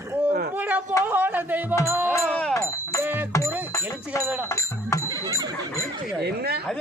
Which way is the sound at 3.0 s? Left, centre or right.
Right.